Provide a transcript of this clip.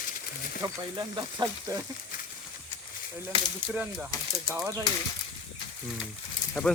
पहिल्यांदा चालतं, पहिल्यांदा, दुसऱ्यांदा आमच्या गावात आहे. आपण.